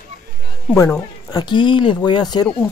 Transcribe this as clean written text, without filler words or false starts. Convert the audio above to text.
Bueno, aquí les voy a hacer un